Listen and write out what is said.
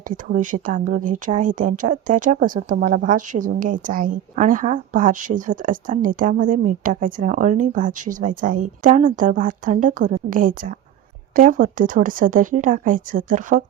थोडेसे तांदूळ घ्यायचे आहे, त्याच्यापासून तुम्हाला भात शिजवून घ्यायचा आहे. आणि हा भात शिजवत असताना त्यामध्ये मीठ टाकायचं नाही, अळणी भात शिजवायचा आहे. त्यानंतर भात थंड करून घ्यायचा, त्यावरती थोडंसं दही टाकायचं. तर फक्त.